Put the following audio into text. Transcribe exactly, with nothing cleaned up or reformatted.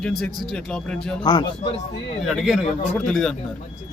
Exit ఎట్లా operate చేయాలి? నేను అడిగాను, ఎవరు కూడా తెలియదు అంటున్నారు.